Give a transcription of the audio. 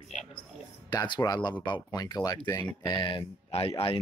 That's what I love about coin collecting, and I